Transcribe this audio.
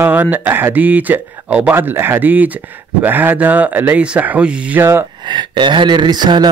أحاديث أو بعض الأحاديث فهذا ليس حجة. هل الرسالة؟